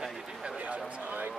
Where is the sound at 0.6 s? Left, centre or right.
Right.